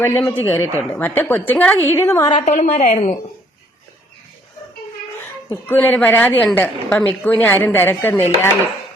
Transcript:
വല്യമ്മച്ചി കയറിയിട്ടുണ്ട്. മറ്റേ കൊച്ചുങ്ങളെ കീഴിൽ നിന്ന് മാറാത്തോളന്മാരായിരുന്നു. മിക്കുവിനൊരു പരാതിയുണ്ട്. അപ്പൊ മിക്കുവിനെ ആരും തിരക്കുന്നില്ല.